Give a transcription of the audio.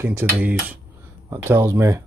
Into these. That tells me.